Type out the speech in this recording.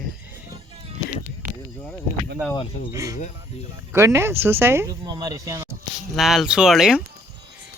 બનાવવાનું શરૂ કર્યું છે. કોને સુસાઈ? મારી લાલ સોળ એમ.